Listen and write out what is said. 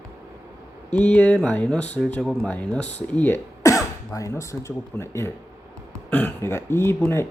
e의 마이너스 1제곱 마이너스 e의 마이너스 1제곱분의 1, 그러니까 2분의